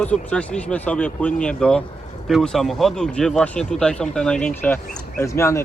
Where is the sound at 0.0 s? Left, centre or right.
Centre.